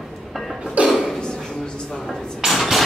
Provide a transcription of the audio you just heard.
Вартість грошової застави 30.